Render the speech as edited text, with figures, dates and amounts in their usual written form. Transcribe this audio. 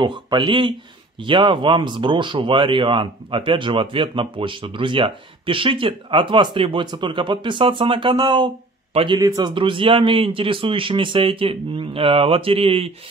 Полей я вам сброшу вариант. Опять же, в ответ на почту. Друзья, пишите. От вас требуется только подписаться на канал, поделиться с друзьями, интересующимися этой лотереей.